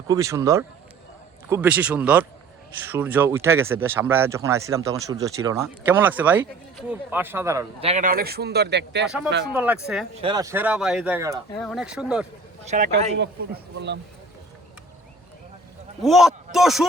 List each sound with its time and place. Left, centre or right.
0.1 s speech: centre; by 9.0 s right
9.0 s speech: centre
10.2 s speech: centre
12.6 s speech: right
16.0 s a man's voice: centre